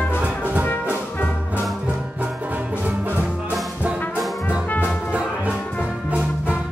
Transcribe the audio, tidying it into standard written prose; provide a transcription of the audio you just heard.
(no speech)